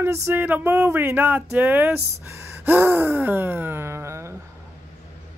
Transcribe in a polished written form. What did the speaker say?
To see the movie, not this.